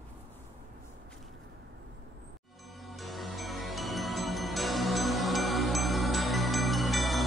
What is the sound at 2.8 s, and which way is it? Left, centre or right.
Music, centre.